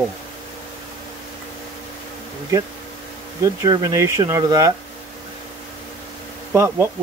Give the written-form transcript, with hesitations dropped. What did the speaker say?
We get good germination out of that. But what